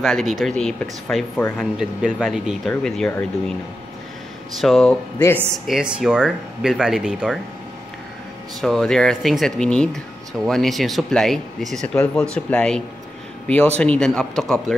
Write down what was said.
Validator, the Apex 5400 bill validator with your Arduino. So this is your bill validator. So there are things that we need. So one is your supply. This is a 12-volt supply. We also need an optocoupler.